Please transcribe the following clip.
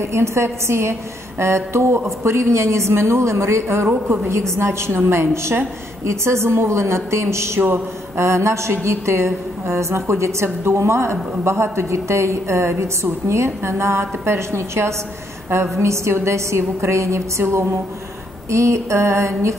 Інфекції, то в порівнянні з минулим роком їх значно менше. І це зумовлено тим, що наші діти знаходяться вдома, багато дітей відсутні на теперішній час в місті Одесі і в Україні в цілому. І